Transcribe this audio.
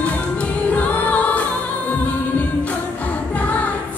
ยังไม่รู้ ว่ามีหนึ่งคนแอบรัก